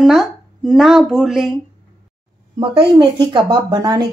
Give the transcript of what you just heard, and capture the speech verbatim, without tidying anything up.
ना भूलें। मकई मेथी कबाब बनाने।